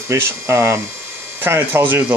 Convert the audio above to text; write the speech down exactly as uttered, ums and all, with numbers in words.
Which um, kind of tells you the